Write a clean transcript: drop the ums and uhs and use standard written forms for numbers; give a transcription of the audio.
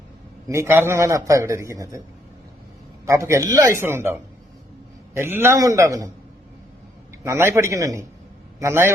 നീ കാരണമാണ് അപ്പ ഇവിടെ ഇരിക്കുന്നത്. പാപ്പക്ക് എല്ലാ ഐശ്വര്യവും ഉണ്ടാവണം, എല്ലാം ഉണ്ടാവണം. നന്നായി പഠിക്കണം, നീ നന്നായി.